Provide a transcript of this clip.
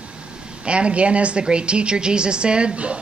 And again, as the great teacher Jesus said,